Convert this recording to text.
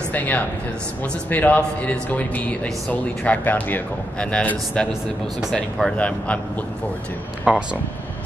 This thing out, because once it's paid off, it is going to be a solely track-bound vehicle, and that is the most exciting part that I'm looking forward to. Awesome.